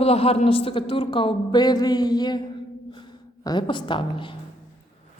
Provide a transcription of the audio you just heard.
Була гарна штукатурка, оббили її, але поставили.